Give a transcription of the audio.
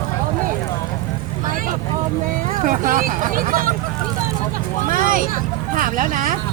ไปกับออมแล้ว ไม่ ถามแล้วนะ